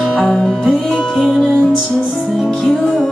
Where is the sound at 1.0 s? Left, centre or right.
Centre.